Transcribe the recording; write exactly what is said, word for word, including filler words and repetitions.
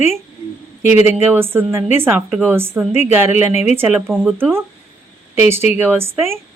ఈ విధంగా వస్తుందండి, సాఫ్ట్గా వస్తుంది. గారెలు అనేవి చాలా పొంగుతూ టేస్టీగా వస్తాయి.